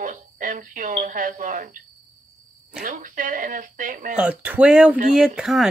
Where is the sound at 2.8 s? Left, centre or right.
Right.